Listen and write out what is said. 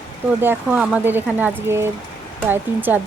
তো দেখো আমাদের এখানে আজকে প্রায় 3-4।